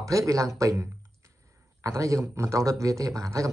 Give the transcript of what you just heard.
ផ្លេតវាឡើងពេញអាតនេះយើងមិនត្រូវរឹតវាទេបាទហើយ។